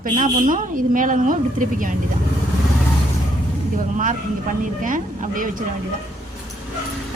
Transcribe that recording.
இப்போ என்ன பண்ணும், இது மேலே இப்படி திருப்பிக்க வேண்டியதான். இங்கே பாருங்க, மார்க் இங்கே பண்ணியிருக்கேன், அப்படியே வச்சிட வேண்டியதான்.